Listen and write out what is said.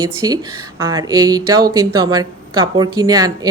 নিয়েছি। আর এইটাও কিন্তু আমার কাপড় কিনে।